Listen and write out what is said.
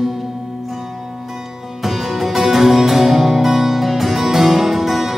(no speech)